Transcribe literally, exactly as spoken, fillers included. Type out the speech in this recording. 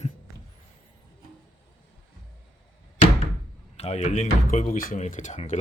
아, 열리는 게 꼴 보기 싫으면 이렇게 잠그라.